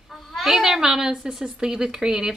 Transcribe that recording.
Hey there, mamas. This is Lee with Creative.